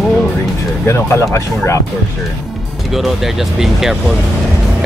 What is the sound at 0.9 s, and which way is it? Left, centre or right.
Speech, left.